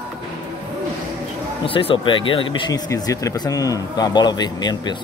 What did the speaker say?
Não sei se eu peguei, que bichinho esquisito, ele parece uma bola vermelha no pescoço.